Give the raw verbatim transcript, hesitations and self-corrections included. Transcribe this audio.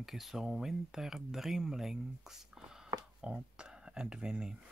Jsou Winter Dreamlings od Edwiny.